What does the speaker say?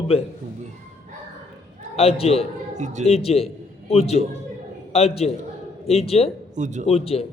Ube. Aje, ije, uje, aje, ije, uje.